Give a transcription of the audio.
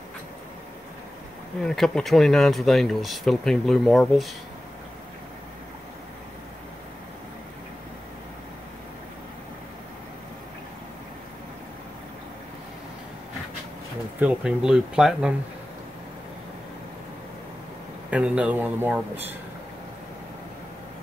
And a couple of 29s with angels, Philippine blue marbles. And Philippine blue platinum, and another one of the marbles.